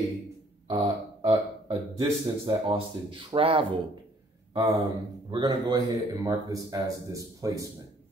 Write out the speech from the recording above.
A distance that Austin traveled. We're going to go ahead and mark this as displacement.